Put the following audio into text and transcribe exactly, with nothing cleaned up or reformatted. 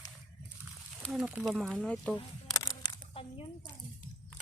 Ano ko ba maano ito? Kanyon ka.